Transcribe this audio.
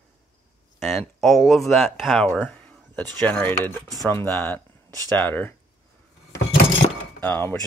And all of that power that's generated from that stator, which